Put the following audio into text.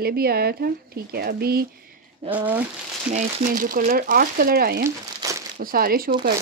भी आया था, ठीक है। अभी मैं इसमें जो कलर 8 कलर आए हैं वो सारे शो कर।